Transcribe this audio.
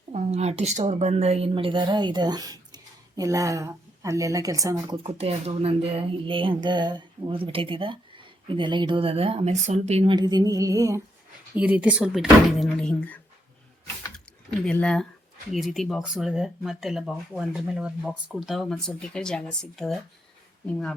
Artist ಅವ್ರು ಬಂದು ಏನು ಮಾಡಿದಾರೆ, ಇದು ಎಲ್ಲ ಅಲ್ಲೆಲ್ಲ ಕೆಲಸ ಮಾಡ್ಕೋತ ಕೂತೆ. ಆದರೂ ನಂದು ಇಲ್ಲೇ ಹಂಗೆ ಉಳಿದು ಬಿಟ್ಟೈತಿ ಇದು. ಇದೆಲ್ಲ ಇಡೋದದ. ಆಮೇಲೆ ಸ್ವಲ್ಪ ಏನು ಮಾಡಿದ್ದೀನಿ, ಇಲ್ಲಿ ಈ ರೀತಿ ಸ್ವಲ್ಪ ಇಟ್ಕೊಂಡಿದ್ದೀನಿ ನೋಡಿ ಹಿಂಗೆ. ಇದೆಲ್ಲ ಈ ರೀತಿ ಬಾಕ್ಸ್ ಒಳಗೆ ಮತ್ತೆಲ್ಲ ಒಂದ್ರ ಮೇಲೆ ಒಂದು ಬಾಕ್ಸ್ ಕೊಡ್ತಾವೆ, ಮತ್ತು ಸ್ವಲ್ಪ ಈ ಕಡೆ ಜಾಗ ಸಿಗ್ತದೆ ನಿಮ್ಗೆ.